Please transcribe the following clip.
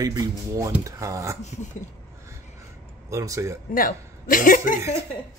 Maybe one time. Let them see it. No. Let them see it.